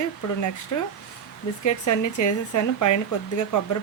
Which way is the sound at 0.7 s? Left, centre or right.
Left.